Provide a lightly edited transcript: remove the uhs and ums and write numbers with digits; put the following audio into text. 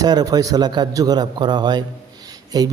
ফয়সালা কার্যকলাপ করা হয়। এই।